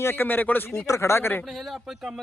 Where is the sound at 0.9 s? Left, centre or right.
Left.